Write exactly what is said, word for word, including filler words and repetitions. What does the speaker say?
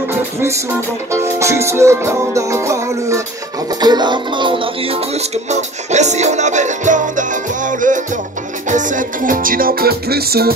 Un peu plus souvent, juste le temps d'avoir le, avant que la mort n'arrive brusquement. Et si on avait le temps d'avoir le temps, arrêter cette routine un peu plus souvent.